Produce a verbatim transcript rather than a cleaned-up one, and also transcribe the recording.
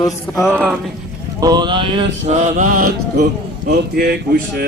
Troskami, o najlepsza matko, opiekuj się.